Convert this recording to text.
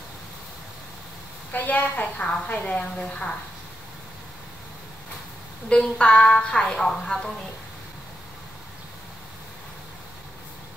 ก็แยกไข่ขาวไข่แดงเลยค่ะ ดึงตาไข่ออกนะคะตรงนี้